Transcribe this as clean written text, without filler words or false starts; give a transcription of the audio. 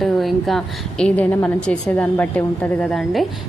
ఇంకా ఏదైనా మనం చేసేదాన్ని బట్టి ఉంటుంది కదండి.